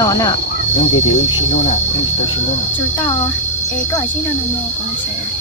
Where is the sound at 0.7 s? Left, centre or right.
Left.